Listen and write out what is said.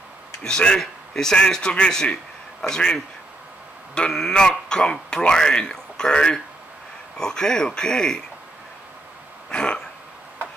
You see? He says he's too busy. I mean, do not complain, okay? Okay, okay.